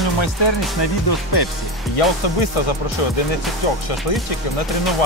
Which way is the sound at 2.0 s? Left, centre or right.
Left.